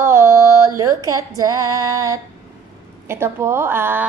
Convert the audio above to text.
Oh, look at that. Ito po,